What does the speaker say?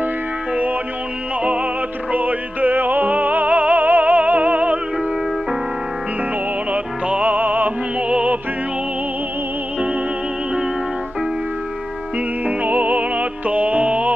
Ognun altro ideal non t'amo più, non t'amo.